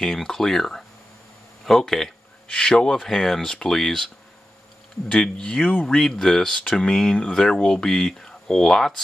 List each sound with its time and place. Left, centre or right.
0.0 s speech: centre
5.0 s speech: centre
5.9 s speech: centre